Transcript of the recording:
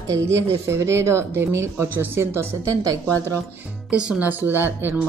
El 10 de febrero de 1874, es una ciudad hermosa.